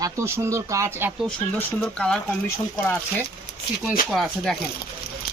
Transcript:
এত সুন্দর কাজ, এত সুন্দর সুন্দর কালার কম্বিনেশন করা আছে, সিকোয়েন্স করা আছে দেখেন।